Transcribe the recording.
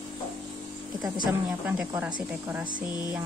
Kita bisa menyiapkan dekorasi-dekorasi yang